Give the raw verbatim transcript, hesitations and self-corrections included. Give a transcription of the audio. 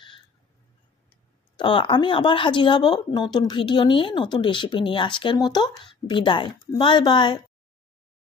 তো আমি আবার হাজির হব নতুন ভিডিও নিয়ে, নতুন রেসিপি নিয়ে। আজকের মতো বিদায়, বাই বাই।